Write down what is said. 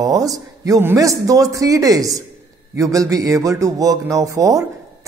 You missed those 3 days. You will be able to work now for